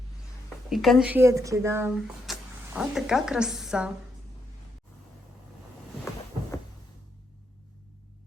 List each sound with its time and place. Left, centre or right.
0.7 s speech: centre